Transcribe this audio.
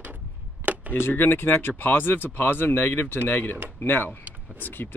is you're going to connect your positive to positive, negative to negative. Now, let's keep